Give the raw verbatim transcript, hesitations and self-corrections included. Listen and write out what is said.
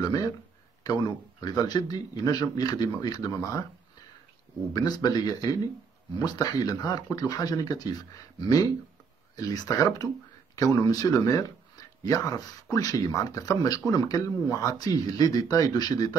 Le maire كونه رضا الجدي ينجم يخدم يخدم معاه. وبالنسبة لي اني مستحيل نهار قلت له حاجة négative، mais اللي استغربته كونه monsieur le maire يعرف كل شيء، معناتها فما شكون مكلمه وعاطيه les détails de chez détails.